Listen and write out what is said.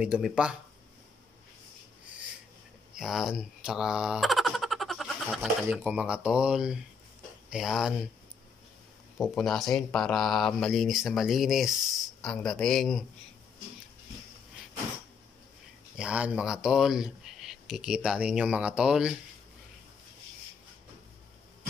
Dumi pa. Yan, tsaka tatanggalin ko mga tol. Ayan. Pupunasin para malinis na malinis ang dating. Yan mga tol. Kikita ninyo mga tol.